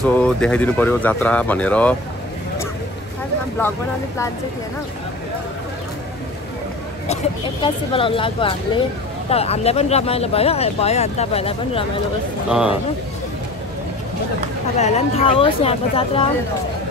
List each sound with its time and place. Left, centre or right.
0.0 s speech: centre
7.6 s speech: centre
12.4 s speech: centre
14.8 s speech: left